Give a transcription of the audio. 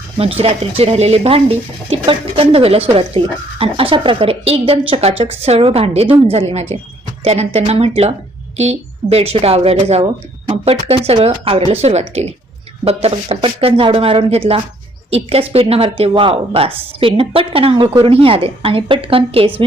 म्हणजे रात्रीची राहिलेली भांडी ती पटकन धुवायला सुरुवात केली आणि अशा प्रकारे एकदम चकाचक सर्व भांडी धुवून झाली माझे. त्यानंतर ना म्हटलं की बेडशीट आवरायला जावं, मग पटकन सगळं आवरायला सुरुवात केली. बघता बघता पटकन झाडू मारून घेतला. इतक्या स्पीडनं मारते, वाव, बास. स्पीडनं पटकन आंघोळ करूनही आले आणि पटकन केस.